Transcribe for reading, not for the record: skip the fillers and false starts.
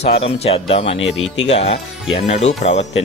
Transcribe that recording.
చేద్దాం అనే రీతిగా ఎన్నడూ ప్రవర్తించ.